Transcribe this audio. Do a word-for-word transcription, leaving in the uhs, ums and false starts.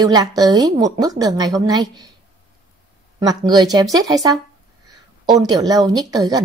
Lưu lạc tới một bước đường ngày hôm nay, mặc người chém giết hay sao? Ôn Tiểu Lâu nhích tới gần.